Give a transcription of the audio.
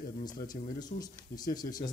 Административный ресурс и все-все-все.